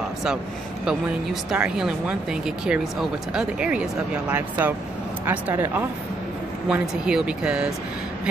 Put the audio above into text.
So, but when you start healing one thing, it carries over to other areas of your life. So I started off wanting to heal because